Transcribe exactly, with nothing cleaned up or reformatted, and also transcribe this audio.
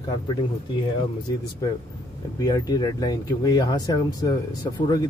Carpeting होती है और मज़ीद इस पर B R T red line, क्योंकि यहाँ से हम सफूरा की।